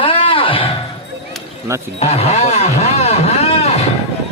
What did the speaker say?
నా. ఆహా, ఆహా, ఆహా.